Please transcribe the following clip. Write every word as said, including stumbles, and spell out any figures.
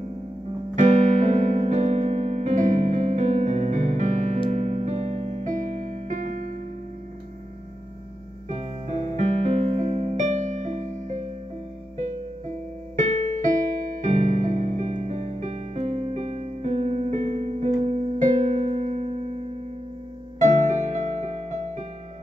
(no speech)